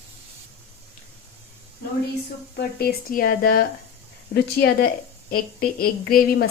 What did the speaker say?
ನೋಡಿ, ಸೂಪರ್ ಟೇಸ್ಟಿಯಾದ ರುಚಿಯಾದ egg gravy.